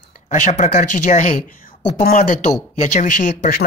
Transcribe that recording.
अशा प्रकारची जी आहे उपमा देतो, याच्याविषयी एक प्रश्न.